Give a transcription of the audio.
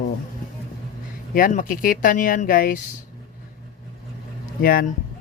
Yan, makikita niyo yan guys. Yan.